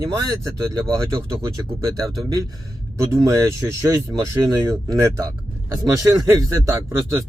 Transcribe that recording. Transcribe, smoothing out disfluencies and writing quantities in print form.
Знімається, то для багатьох, хто хоче купити автомобіль, подумає, що щось з машиною не так. А з машиною все так. Просто.